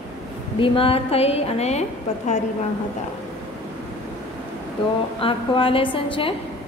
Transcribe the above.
બીમાર થઈ અને પથારીમાં હતા. તો આખું આ લેસન છે.